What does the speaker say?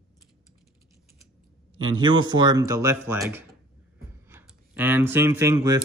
And here we'll form the left leg. And same thing with